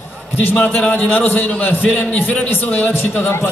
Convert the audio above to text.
Když máte rádi narozeninové, firemní, firemní jsou nejlepší, to tam platí.